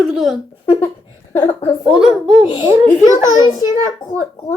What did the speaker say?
Oğlum bu mor Videoda öyle şeyler.